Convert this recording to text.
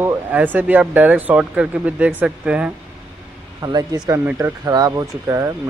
तो ऐसे भी आप डायरेक्ट शॉर्ट करके भी देख सकते हैं। हालांकि इसका मीटर ख़राब हो चुका है।